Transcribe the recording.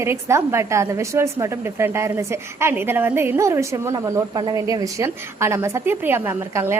Lyrics தான், but அந்த visuals மட்டும் டிஃப்ரெண்ட்டாக இருந்துச்சு. அண்ட் இதில் வந்து இன்னொரு விஷயமும் நம்ம நோட் பண்ண வேண்டிய விஷயம், நம்ம சத்யபிரியா மேம் இருக்காங்களே.